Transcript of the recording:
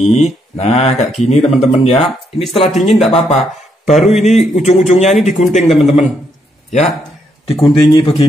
Nah, kayak gini teman-teman ya. Ini setelah dingin tidak apa-apa. Baru ini ujung-ujungnya ini digunting teman-teman ya. Diguntingi begini.